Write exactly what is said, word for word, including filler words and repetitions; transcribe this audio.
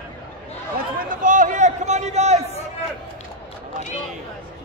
Let's win the ball here. Come on, you guys.